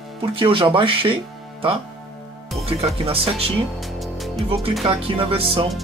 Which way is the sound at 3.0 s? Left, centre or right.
Centre.